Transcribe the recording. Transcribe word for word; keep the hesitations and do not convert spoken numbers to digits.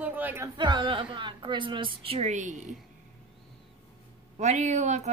Look like a thrown up on a Christmas tree? Why do you look like